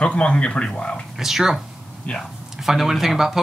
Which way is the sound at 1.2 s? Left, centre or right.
Centre.